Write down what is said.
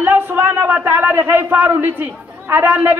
Allah subhanahu wa ta'ala de xey faru liti. A da annabi.